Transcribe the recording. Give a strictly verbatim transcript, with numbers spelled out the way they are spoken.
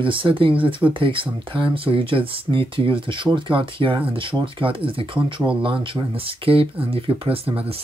The settings, it will take some time, so you just need to use the shortcut here, and the shortcut is the control, launcher and escape, and if you press them at the